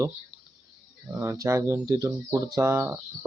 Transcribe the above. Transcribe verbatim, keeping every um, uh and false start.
चहा घेऊन तिथून पुढचा.